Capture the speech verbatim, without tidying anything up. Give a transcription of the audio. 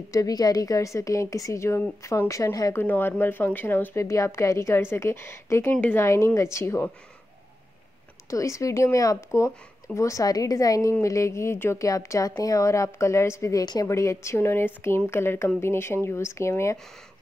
पे भी कैरी कर सकें, किसी जो फंक्शन है, कोई नॉर्मल फंक्शन है, उस पर भी आप कैरी कर सकें, लेकिन डिज़ाइनिंग अच्छी हो। तो इस वीडियो में आपको वो सारी डिज़ाइनिंग मिलेगी जो कि आप चाहते हैं। और आप कलर्स भी देख लें, बड़ी अच्छी उन्होंने scheme colour combination use किए हुए हैं।